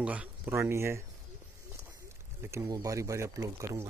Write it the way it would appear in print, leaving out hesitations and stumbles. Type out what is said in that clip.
पुरानी है, लेकिन वो बारी बारी अपलोड करूँगा।